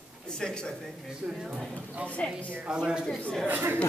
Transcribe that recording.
Six, I think, maybe. Six. I lasted 4.